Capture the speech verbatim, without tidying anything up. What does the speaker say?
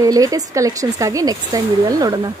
Latest ಕಲೆಕ್ಷನ್ಸ್ಗಾಗಿ next time ವಿಡಿಯೋಲ್ಲಿ ನೋಡೋಣ.